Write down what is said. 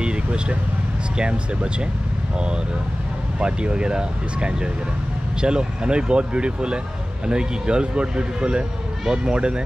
यही रिक्वेस्ट है, स्कैम से बचें और पार्टी वगैरह इसका एंजॉय करें। चलो, हनोई बहुत ब्यूटीफुल है, हनोई की गर्ल्स बहुत ब्यूटीफुल है, बहुत मॉडर्न है।